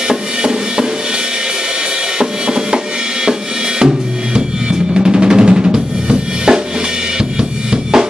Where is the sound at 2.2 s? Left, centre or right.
Right.